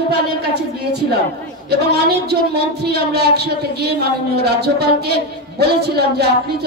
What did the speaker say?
রাজ্যপালের কাছে গিয়েছিলাম এবং অনেকজন মন্ত্রী আমরা একসাথে গিয়ে মাননীয় রাজ্যপালকে বলেছিলাম যে আপনি তো